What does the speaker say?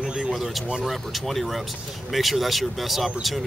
Whether it's 1 rep or 20 reps, make sure that's your best opportunity.